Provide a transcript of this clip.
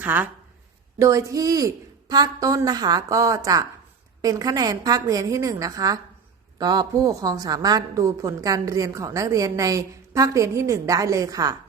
คะ โดยที่ภาคต้นนะคะก็จะเป็นคะแนนภาคเรียนที่1นะคะ ก็ผู้ปกครองสามารถดูผลการเรียนของนักเรียนในภาคเรียนที่ 1 ได้เลยค่ะ